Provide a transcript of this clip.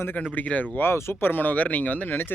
வந்து கண்டுபிடிக்கிறாரு. வா சூப்பர் மனோகர், நீங்கள் வந்து நினைச்ச.